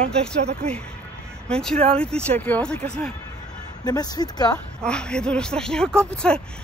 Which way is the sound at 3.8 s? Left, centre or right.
Centre.